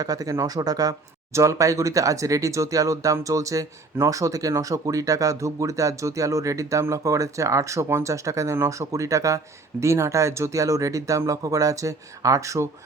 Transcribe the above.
টাকা থেকে 900 টাকা। জলপাইগুড়িতে আজ রেডি জ্যোতি আলুর দাম চলছে 900 থেকে 920 টাকা। ধূপগুড়িতে আজ জ্যোতি আলুর রেডির দাম লক্ষ্য করা যাচ্ছে 850 টাকা থেকে 920 টাকা। দিনহাটায় জ্যোতি আলুর রেডির দাম লক্ষ্য করা আছে 800।